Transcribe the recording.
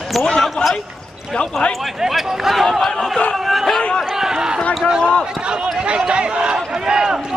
冇有鬼，有鬼，有鬼落腳。